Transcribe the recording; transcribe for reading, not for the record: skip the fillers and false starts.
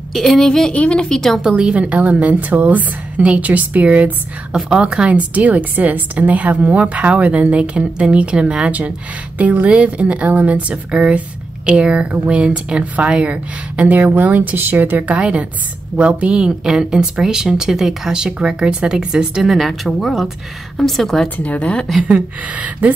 And even if you don't believe in elementals, nature spirits of all kinds do exist, and they have more power than you can imagine. They live in the elements of earth, air, wind, and fire, and they are willing to share their guidance, well-being, and inspiration to the Akashic records that exist in the natural world. I'm so glad to know that. This